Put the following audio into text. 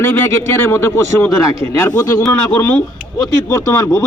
ব্যাগে টিয়ারের মধ্যে কোষের মধ্যে রাখেন। এর প্রতি গণনা করবো অতীত বর্তমান ভবিষ্যৎ।